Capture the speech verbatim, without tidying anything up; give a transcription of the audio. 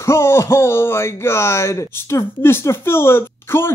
Oh my god. Mister Mister Phillips, Cork.